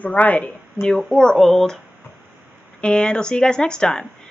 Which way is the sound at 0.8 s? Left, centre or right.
Centre.